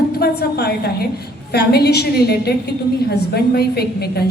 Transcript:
महत्त्वाचा पार्ट आहे फॅमिलीशी रिलेटेड की तुम्ही हजबंड वाईफ एकमेकांशी.